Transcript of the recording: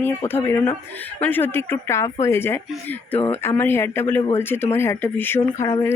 নিয়ে কোথাও বেরোনো মানে সত্যি একটু টাফ হয়ে যায়। তো আমার হেয়ারটা বলে বলছে তোমার হেয়ারটা ভীষণ খারাপ হয়ে।